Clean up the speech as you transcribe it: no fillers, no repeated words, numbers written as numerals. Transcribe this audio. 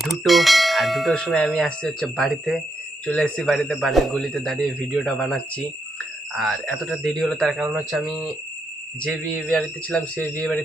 দুটো, আর দুটোর সময় আমি আসছি হচ্ছে বাড়িতে, চলে এসেছি বাড়িতে, বাড়ির গলিতে দাঁড়িয়ে ভিডিওটা বানাচ্ছি। আর এতটা দেরি হলো তার কারণ হচ্ছে আমি যে বিয়ে বাড়িতে ছিলাম সেই বিয়ে বাড়ি।